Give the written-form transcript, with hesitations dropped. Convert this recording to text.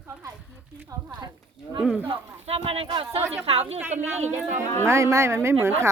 เขาถ่ายคลิปที่เขาถ่าย ถ้ามันนั้นก็เสื้อสีขาวยืดก็มียายซอ ไม่ มันไม่เหมือนเขา